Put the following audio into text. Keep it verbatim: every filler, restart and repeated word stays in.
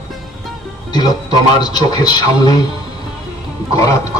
তিলোত্তমার চোখের সামনে গরাদ।